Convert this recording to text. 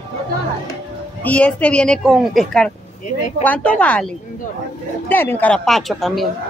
Y este viene con escar. ¿Cuánto vale? Deme un carapacho también.